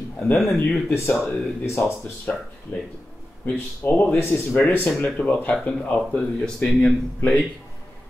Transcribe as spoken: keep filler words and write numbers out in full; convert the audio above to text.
And then a new dis- disaster struck later, which all of this is very similar to what happened after the Justinian plague.